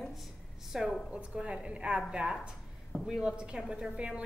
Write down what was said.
So let's go ahead and add that. We love to camp with our family.